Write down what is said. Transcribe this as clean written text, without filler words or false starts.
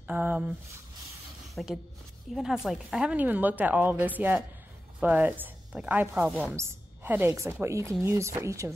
Like it even has like, I haven't even looked at all of this yet, but like eye problems, headaches, like what you can use for each of